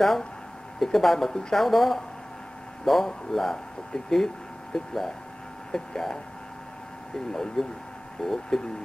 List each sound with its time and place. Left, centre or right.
0.9 s speech: centre
7.2 s speech: centre